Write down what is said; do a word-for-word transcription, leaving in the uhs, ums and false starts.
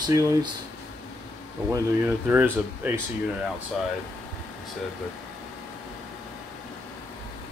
Ceilings, the window unit. There is a A C unit outside, I said, but.